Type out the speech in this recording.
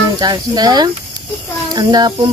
Charge khe. Anda pum.